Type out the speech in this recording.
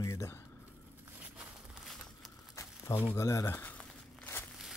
Falou, galera.